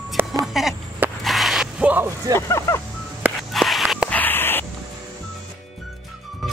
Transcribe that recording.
Wow.